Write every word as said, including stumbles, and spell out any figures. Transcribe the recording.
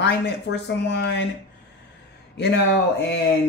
Alignment for someone, you know, and